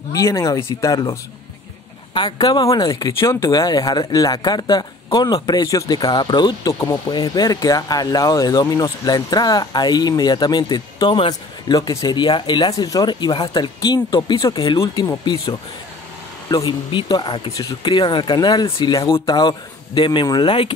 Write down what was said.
Vienen a visitarlos. Acá abajo en la descripción te voy a dejar la carta con los precios de cada producto. Como puedes ver, queda al lado de Domino's la entrada. Ahí inmediatamente tomas lo que sería el ascensor y vas hasta el quinto piso, que es el último piso. Los invito a que se suscriban al canal. Si les ha gustado, denme un like.